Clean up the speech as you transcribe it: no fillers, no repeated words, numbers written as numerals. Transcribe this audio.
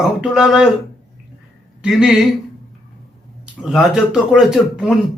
রহমতুল্লাহ তিনি রাজত্ব করেছেন।